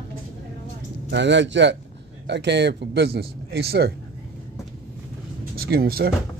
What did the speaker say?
Nah, not yet. I came here for business. Hey, sir. Excuse me, sir.